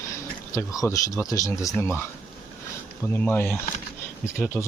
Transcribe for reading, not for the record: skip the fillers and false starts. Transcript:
Так виходить, що 2 тижні десь нема. Бо немає відкритого.